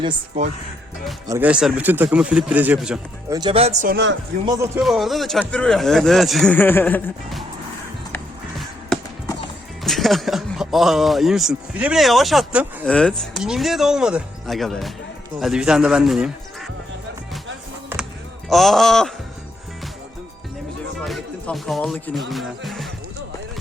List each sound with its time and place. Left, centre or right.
0.0 s speech: right
1.3 s speech: centre
3.2 s speech: centre
4.8 s speech: centre
8.1 s music: centre
9.8 s speech: centre
17.9 s basketball bounce: centre
18.4 s speech: centre
21.0 s music: centre